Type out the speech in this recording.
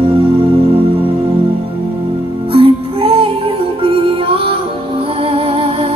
I pray you'll be alright.